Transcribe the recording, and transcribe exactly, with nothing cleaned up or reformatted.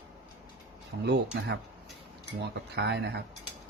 สองลูกนะครับ หัวกับท้ายนะครับ